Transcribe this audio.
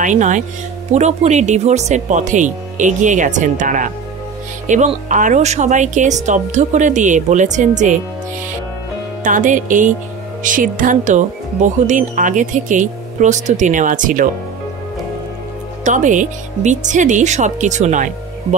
তাই নয়, পুরোপুরি ডিভোর্সের পথেই এগিয়ে গেছেন তারা। এবং আরও সবাইকে স্তব্ধ করে দিয়ে বলেছেন যে তাদের এই সিদ্ধান্ত বহুদিন আগে থেকেই প্রস্তুতি নেওয়া ছিল। তবে বিচ্ছেদই সব কিছু নয়।